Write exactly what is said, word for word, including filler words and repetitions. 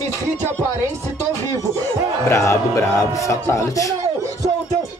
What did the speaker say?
M C de aparência e tô vivo. Brabo, brabo, fatality. Eu sou o Deus.